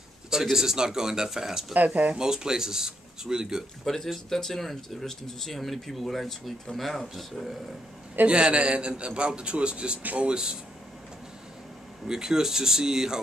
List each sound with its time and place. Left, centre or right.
0.3 s speech: centre
3.8 s speech: centre
8.3 s a man's voice: centre
12.1 s speech: centre